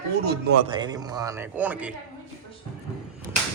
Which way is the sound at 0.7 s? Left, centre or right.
Centre.